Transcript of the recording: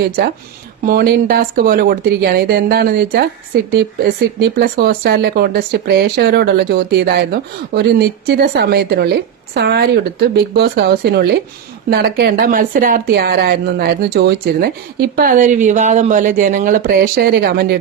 ചോദിച്ചാൽ morning task പോലെ കൊടുത്തിരിക്കുകയാണ്. ഇതെന്താണെന്ന് വെച്ചാൽ സിഡ്നി പ്ലസ് ഹോട്ട്സ്റ്റാറിലെ കോൺടെസ്റ്റ് പ്രേക്ഷകരോടുള്ള ചോദ്യം ഇതായിരുന്നു. ഒരു നിശ്ചിത സമയത്തിനുള്ളിൽ സാരി ഉടുത്ത് ബിഗ് ബോസ് ഹൗസിനുള്ളിൽ നടക്കേണ്ട മത്സരാർത്ഥി ആരായിരുന്നു എന്നായിരുന്നു ചോദിച്ചിരുന്നത്. ഇപ്പം അതൊരു വിവാദം പോലെ ജനങ്ങൾ പ്രേക്ഷകർ കമന്റ്.